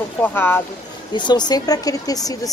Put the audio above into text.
Forrado. E são sempre aquele tecido.